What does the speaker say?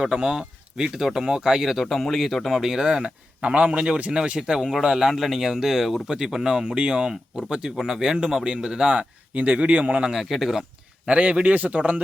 தோட்டமோ, வீட்டு தோட்டமோ, காய்கறி தோட்டம், மூலிகை தோட்டம் அப்படிங்கிறத நம்மளால் முடிஞ்ச ஒரு சின்ன விஷயத்தை உங்களோட லேண்டில் நீங்கள் வந்து உற்பத்தி பண்ண முடியும், உற்பத்தி பண்ண வேண்டும் அப்படின்பது தான் இந்த வீடியோ மூலம் நாங்கள் கேட்டுக்கிறோம். நிறைய வீடியோஸை தொடர்ந்து.